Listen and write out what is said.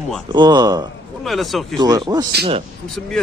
Wah. Wallah ila ssawareɣ kic. Wah, ssneɣ. 500.